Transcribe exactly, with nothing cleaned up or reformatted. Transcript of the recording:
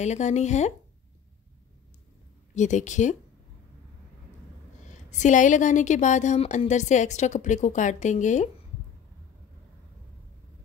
लगानी है। ये देखिए, सिलाई लगाने के बाद हम अंदर से एक्स्ट्रा कपड़े को काट देंगे।